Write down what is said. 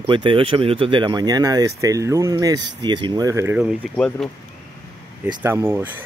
58 minutos de la mañana de este lunes 19 de febrero de 2024. Estamos